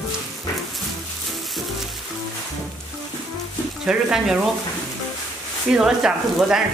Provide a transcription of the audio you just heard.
确实感觉着里头的馅不多，但是。